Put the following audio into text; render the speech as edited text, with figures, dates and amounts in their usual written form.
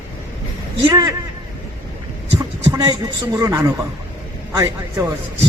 1을 1000의 6승으로 나눠봐. 아니,